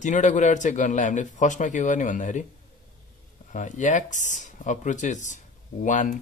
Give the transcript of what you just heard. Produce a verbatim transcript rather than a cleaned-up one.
तिनवटा कुराहरू चेक गर्नलाई हामीले फर्स्टमा के गर्ने भन्दाखेरि x approaches one.